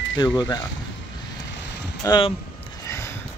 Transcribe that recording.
Here we'll go that.